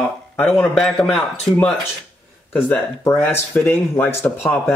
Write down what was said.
I don't want to back them out too much because that brass fitting likes to pop